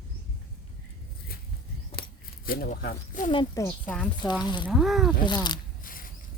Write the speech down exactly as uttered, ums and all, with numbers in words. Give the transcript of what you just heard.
เห็นแล้วบ่ครับ นี่มันแปดสามสองบ่เนาะพี่น้อง